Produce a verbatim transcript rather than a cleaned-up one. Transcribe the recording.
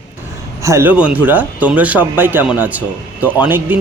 Hello বন্ধুরা, তোমরা সবাই কেমন আছো? তো অনেক দিন।